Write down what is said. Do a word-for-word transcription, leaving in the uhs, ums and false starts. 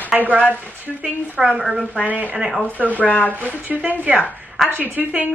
I grabbed two things from Urban Planet, and I also grabbed, was it two things? Yeah, actually two things.